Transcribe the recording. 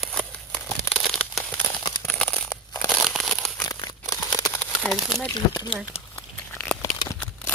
ไหนดูสิแม่จะหยิบขึ้นมา